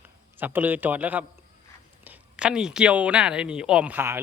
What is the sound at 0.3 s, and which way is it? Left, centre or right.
A man's voice, centre.